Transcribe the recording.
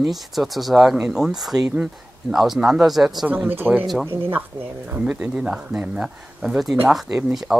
Nicht sozusagen in Unfrieden, in Auseinandersetzung, in Projektion. In die Nacht nehmen. Ne? Mit in die Nacht nehmen, ja. Dann wird die Nacht eben nicht